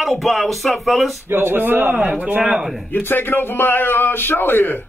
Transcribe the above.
Autobuy. What's up, fellas? Yo, what's up, man? What's happening? You're taking over my show here.